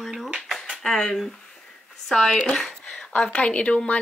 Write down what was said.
Why not? So I've painted all my